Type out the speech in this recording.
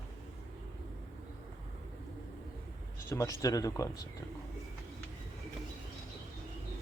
Jeszcze ma 4 do końca tylko.